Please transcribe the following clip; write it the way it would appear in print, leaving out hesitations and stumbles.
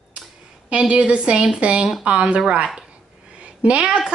And do the same thing on the right. Now